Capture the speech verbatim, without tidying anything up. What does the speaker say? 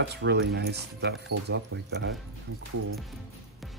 That's really nice that that folds up like that. How cool.